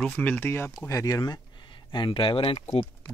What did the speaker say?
Roof मिलती है आपको हैरियर में, and driver and को।